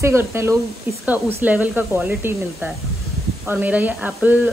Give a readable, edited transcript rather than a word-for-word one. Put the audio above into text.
करते हैं लोग, इसका उस लेवल का क्वालिटी मिलता है। और मेरा ये एप्पल।